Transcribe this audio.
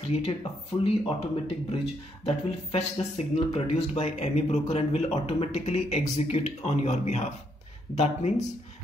Created a fully automatic bridge that will fetch the signal produced by AmiBroker and will automatically execute on your behalf. That means